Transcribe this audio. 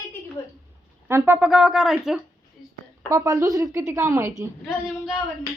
आणि पप्पा गावा करायचं, पप्पाला दुसरीच किती काम आहे ती. राहू दे मग गावात.